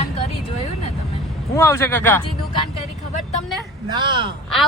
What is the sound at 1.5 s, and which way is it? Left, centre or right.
Speech, centre.